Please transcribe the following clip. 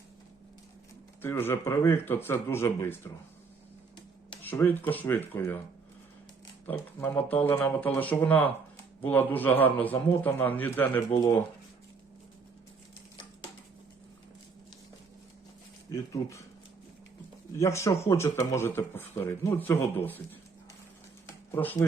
Ти вже привик, то це дуже швидко. Швидко, швидко я. Так, намотали, намотали, щоб вона була дуже гарно замотана, ніде не було. І тут, якщо хочете, можете повторити. Ну, цього досить. Пройшли.